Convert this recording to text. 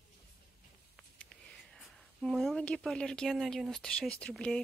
Мыло гипоаллергенное 96 рублей.